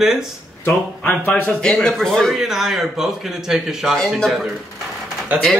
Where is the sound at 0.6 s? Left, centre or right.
Left.